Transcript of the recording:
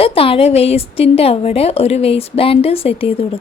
താഴെ വേസ്റ്റിന്റെ അവിടെ ഒരു waste band set ചെയ്ത് കൊടുക്കുക.